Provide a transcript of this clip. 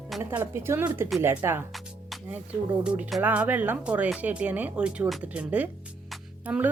അങ്ങനെ തിളപ്പിച്ചൊന്നും എടുത്തിട്ടില്ല കേട്ടോ. ചൂടോട് കൂടിയിട്ടുള്ള ആ വെള്ളം കുറേശ്ശെയായിട്ട് ഞാൻ ഒഴിച്ചു കൊടുത്തിട്ടുണ്ട്. നമ്മൾ